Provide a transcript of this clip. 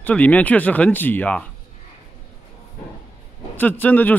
这里面确实很挤呀，这真的就